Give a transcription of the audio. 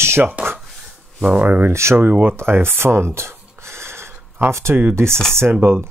Shock. Now I will show you what I found. After you disassemble